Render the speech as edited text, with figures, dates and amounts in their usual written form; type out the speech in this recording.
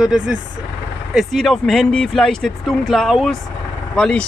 Das ist, es sieht auf dem Handy vielleicht jetzt dunkler aus, weil ich